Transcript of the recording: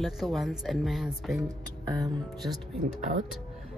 Little ones and my husband just went out.